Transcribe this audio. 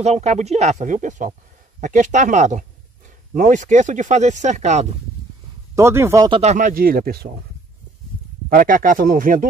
Usar um cabo de aço, viu, pessoal? Aqui está armado. Não esqueça de fazer esse cercado. Todo em volta da armadilha, pessoal. Para que a caça não venha do